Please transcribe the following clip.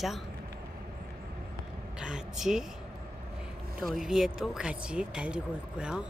가지, 또 위에 또 가지 달리고 있고요.